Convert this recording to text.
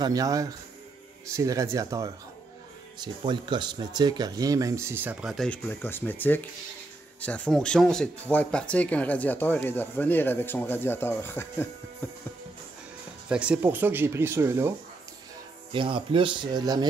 Première, c'est le radiateur. C'est pas le cosmétique, rien, même si ça protège pour le cosmétique. Sa fonction, c'est de pouvoir partir avec un radiateur et de revenir avec son radiateur. Fait que c'est pour ça que j'ai pris ceux-là. Et en plus, la